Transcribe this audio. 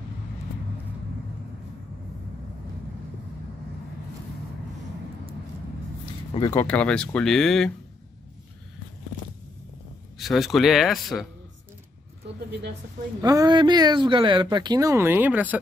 Vamos ver qual que ela vai escolher. Você vai escolher essa? Essa. Toda vida essa foi minha. Ah, é mesmo, galera. Pra quem não lembra,